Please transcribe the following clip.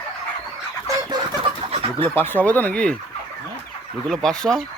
2 kilo 500 হবে তো নাকি? 2 কিলো 500।